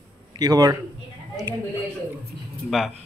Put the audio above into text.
কি খবৰ? বাহ।